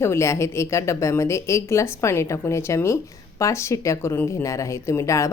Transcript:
ठेवले आहेत. एका डब्यामध्ये 1 ग्लास पाणी टाकून याच्या मी 5 शिट्ट्या करून घेणार आहे. तुम्ही डाळ.